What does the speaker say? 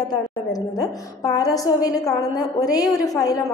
വരുന്നത്. പാരാസോവയിൽ കാണുന്ന ഒരേ ഒരു ഫൈലം.